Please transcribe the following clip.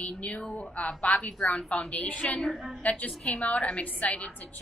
New Bobbi Brown foundation that just came out. I'm excited to